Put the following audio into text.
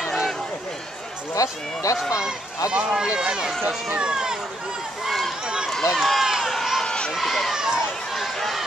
That's fine. I just want to let you know in case you need anything. Love you. Love you too, baby.